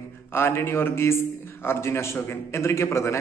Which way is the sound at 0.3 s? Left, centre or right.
Left.